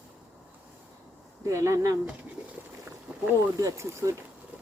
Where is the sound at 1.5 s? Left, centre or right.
Right.